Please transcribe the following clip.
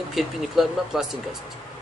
Perpendikulyar nima plastinka asosida.